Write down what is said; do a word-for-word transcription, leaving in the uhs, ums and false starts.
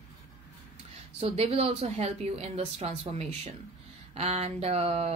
So they will also help you in this transformation. And uh,